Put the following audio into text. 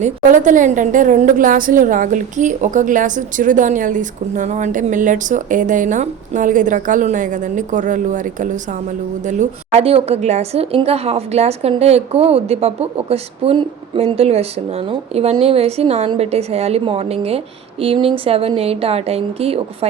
కొలతలు ఏంటంటే 2 గ్లాసులు రాగులకి 1 గ్లాసు చిరుధాన్యాలు తీసుకుంటున్నాను. అంటే మిల్లెట్స్ ఏదైనా 4-5 రకాలు ఉన్నాయి కదండి, కొర్రలు, అరికలు, సామలు, ఊదలు, అది ఒక గ్లాసు. ఇంకా హాఫ్ గ్లాస్ కంటే ఎక్కువ ఉద్దిపప్పు, ఒక స్పూన్ మెంతులు వేస్తున్నాను. ఇవన్నీ వేసి నానబెట్టేసేయాలి మార్నింగే. ఈవినింగ్ 7-8 ఆ టైంకి ఒక 5